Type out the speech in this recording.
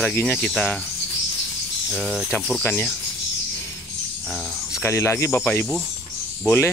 Raginya kita campurkan ya. Nah, sekali lagi Bapak Ibu boleh.